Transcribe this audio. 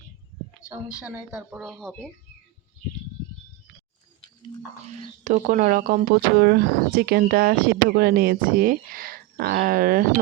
সমস্যা নাই, তারপরেও হবে। তো কোনো রকম প্রচুর চিকেনটা সিদ্ধ করে নিয়েছি। আর।